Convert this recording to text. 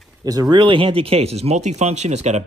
It's a really handy case. It's multifunction. It's got a